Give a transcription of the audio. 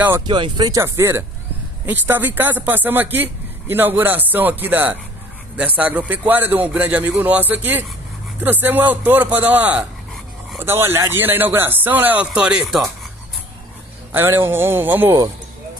Aqui, ó, em frente à feira. A gente tava em casa, passamos aqui, inauguração aqui dessa agropecuária de um grande amigo nosso aqui. Trouxemos o El Toro para dar uma olhadinha na inauguração, né, El Torito? Aí, olha, vamos.